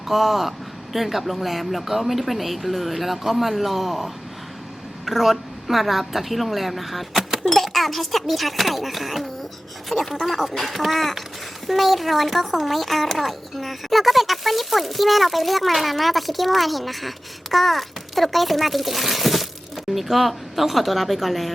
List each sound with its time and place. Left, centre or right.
0.1 s a child's voice: centre
7.4 s a child's voice: centre